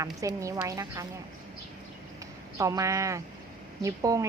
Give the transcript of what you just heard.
เส้นนี้ไว้นะคะเนี่ย ต่อมา นิ้วโป้ง